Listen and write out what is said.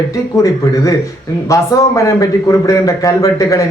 பற்றி குறிப்பிடுது. வசவ மன்னன் பற்றி குறிப்பிடுகின்ற கல்வெட்டுகள்.